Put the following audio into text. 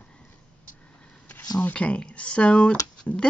Okay, so